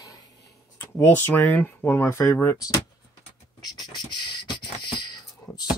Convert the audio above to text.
Wolf's Rain, one of my favorites. Let's